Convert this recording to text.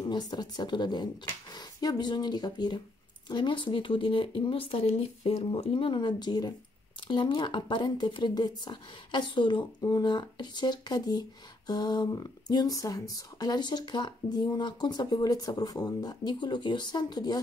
Mi ha straziato da dentro. Io ho bisogno di capire. La mia solitudine, il mio stare lì fermo, il mio non agire, la mia apparente freddezza è solo una ricerca di un senso, è la ricerca di una consapevolezza profonda di quello che io sento di